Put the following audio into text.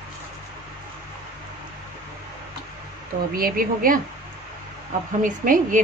तो अब ये भी हो गया। अब हम इसमें ये